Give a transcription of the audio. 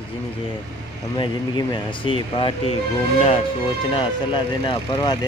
जीनी चाहिए। हमें ज़िंदगी में हंसी, पार्टी, घूमना, सोचना, सलाह देना, परवाह देना।